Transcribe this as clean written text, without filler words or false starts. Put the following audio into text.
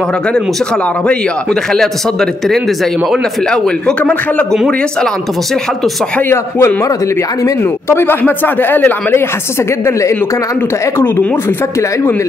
مهرجان الموسيقى العربية، وده خلاها تصدر الترند زي ما قلنا في الأول، وكمان خلى الجمهور يسأل عن تفاصيل حالته الصحية والمرض اللي بيعاني منه. طبيب أحمد سعد قال العملية حساسة جدا لأنه كان عنده تآكل وضمور في الفك العلوي من.